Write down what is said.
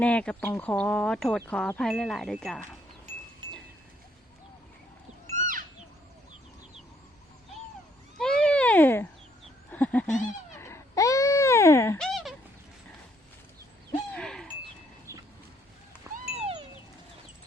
แน่ก็ต้องขอโทษขออภัยหลายๆ ด้วยจ้ะ เอ้ เอ้